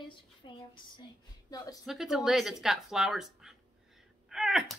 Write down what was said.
It's fancy. No, it's Look at the lid. It's got flowers.